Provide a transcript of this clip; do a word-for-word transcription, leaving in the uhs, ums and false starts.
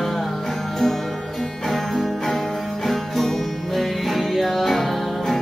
ก คงไม่ยาก